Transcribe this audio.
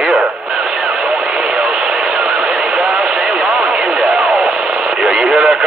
Here. Yeah, you hear that?